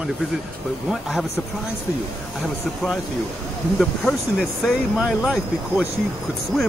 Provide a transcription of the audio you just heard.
To visit, but one, I have a surprise for you. I have a surprise for you. The person that saved my life because she could swim.